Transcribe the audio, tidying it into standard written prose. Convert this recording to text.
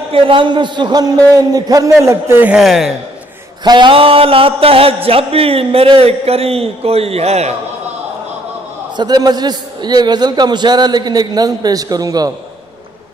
के रंग सुखन में निखरने लगते हैं, ख्याल आता है जब भी मेरे करीब कोई है। सदर मजलिस, ये गज़ल का मुशायरा, लेकिन एक नज़्म पेश करूंगा।